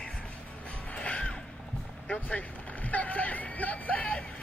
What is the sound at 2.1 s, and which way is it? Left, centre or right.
Speech, left.